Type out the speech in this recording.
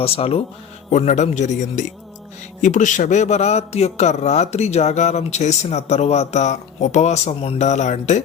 ఉపవాసాలు ఉండడం జరిగింది. ఇప్పుడు షబే బరాత్ యొక్క రాత్రి జాగారం చేసిన తరువాత ఉపవాసం ఉండాలా అంటే